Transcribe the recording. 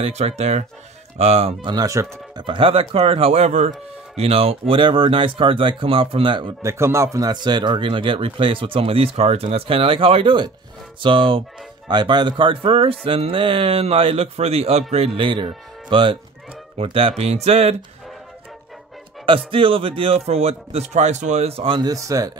Right there. I'm not sure if I have that card. However, you know, whatever nice cards that come out from that set are gonna get replaced with some of these cards, and that's kind of like how I do it. So I buy the card first, and then I look for the upgrade later. But with that being said, a steal of a deal for what this price was on this set.